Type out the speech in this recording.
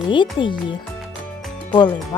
Їх, поливати.